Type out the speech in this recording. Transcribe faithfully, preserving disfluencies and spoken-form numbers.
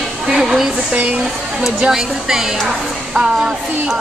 Wings of Things with Justin. Wings of Things. Uh, C.